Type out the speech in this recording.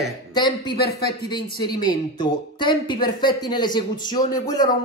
Tempi perfetti di inserimento, tempi perfetti nell'esecuzione, quello era un